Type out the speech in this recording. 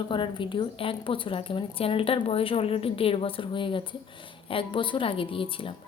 করার ভিডিও এক বছর আগে, মানে চ্যানেলটার বয়স অলরেডি 1.5 বছর হয়ে গেছে, এক বছর আগে দিয়েছিলাম।